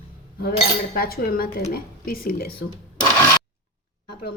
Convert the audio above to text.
હવે આપણે પાછું એમાં તેને પીસી લેશું. આપણો.